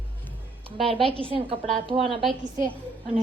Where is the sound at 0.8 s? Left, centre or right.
Right.